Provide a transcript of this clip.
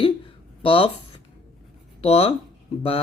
কফ, ত, বা।